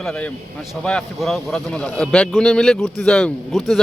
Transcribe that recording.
মানে সবাই আজকে ঘোরার জন্য যাবো। ব্যাগগুনে মিলে ঘুরতে যাই, ঘুরতে।